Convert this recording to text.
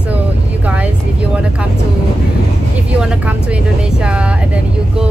So you guys, if you wanna come to Indonesia and then you go.